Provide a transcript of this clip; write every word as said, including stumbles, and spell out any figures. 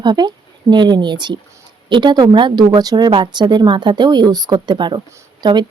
ভাবে নেড়ে নিয়েছি। এটা তোমরা দু বছরের বাচ্চাদের মাথাতেও ইউজ করতে পারো, তবে।